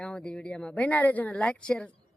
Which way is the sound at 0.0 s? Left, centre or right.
Centre.